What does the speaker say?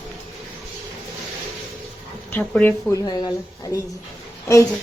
ঠাকুরের ফুল হয়ে গেল। আর এই যে।